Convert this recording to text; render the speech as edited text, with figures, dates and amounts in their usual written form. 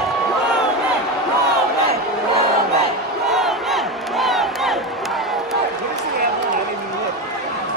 What does he have on? I didn't even look.